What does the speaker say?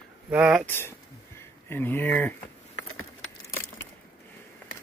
That in here.